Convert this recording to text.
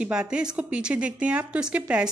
बात है। इसको पीछे देखते हैं आप तो इसके प्राइस।